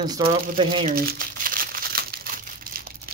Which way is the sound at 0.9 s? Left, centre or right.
Right.